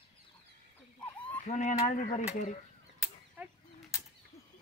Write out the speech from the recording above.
સોનું એને આલદી પરી કેરી.